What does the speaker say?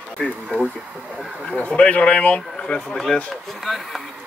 Een broodje. Goed bezig, Raymond. Grens van de Kles.